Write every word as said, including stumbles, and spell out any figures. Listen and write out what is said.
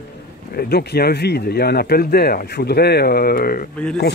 Et donc il y a un vide, il y a un appel d'air. Il faudrait euh,